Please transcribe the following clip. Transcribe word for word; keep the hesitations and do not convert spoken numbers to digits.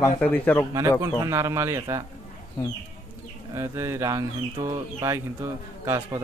Rangchak richak rok? মানে কোন phone নারমালি এটা। হুম। Rang hintu bike hintu কাগজপত্র।